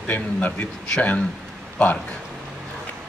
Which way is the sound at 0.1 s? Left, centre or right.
Left.